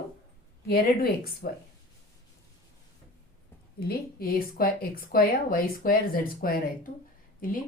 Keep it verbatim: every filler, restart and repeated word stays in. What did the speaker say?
ಎರಡು X Y. ಇಲ್ಲಿ a square, x square, y square, z square ಆಯಿತು. ಇಲ್ಲಿ.